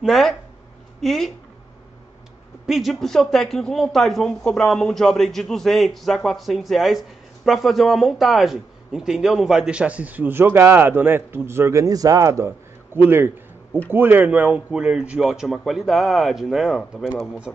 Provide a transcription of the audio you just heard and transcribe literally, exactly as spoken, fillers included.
né? E pedir pro seu técnico montar. Eles vão cobrar uma mão de obra aí de duzentos a quatrocentos reais pra fazer uma montagem, entendeu? Não vai deixar esses fios jogados, né? Tudo desorganizado, ó. Cooler, o cooler não é um cooler de ótima qualidade, né? Ó, tá vendo? Vou mostrar.